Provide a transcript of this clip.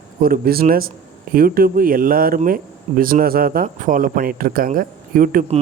ஒரு business. YouTube எல்லாருமே பிஸ்னஸாக தான் ஃபாலோ பண்ணிகிட்ருக்காங்க. யூடியூப்.